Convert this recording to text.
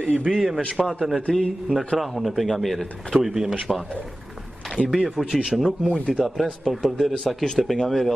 I bie me shpatën e tij në krahun e pejgamberit. Këtu i bie me shpatë. I bie fuqishëm, nuk mund ta pres përderisa kishte pejgamberi.